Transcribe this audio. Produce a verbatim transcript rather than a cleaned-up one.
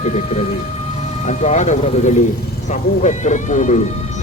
இருக்கிறது. அன்பான உறவுகளே, சமூக பொறுப்போடு.